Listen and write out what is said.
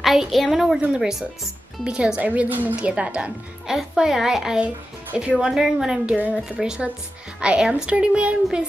I am gonna work on the bracelets because I really need to get that done. FYI, if you're wondering what I'm doing with the bracelets, I am starting my own business.